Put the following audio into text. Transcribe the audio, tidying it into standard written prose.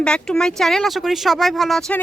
Back to my channel. আশা করি সবাই ভালো আছেন।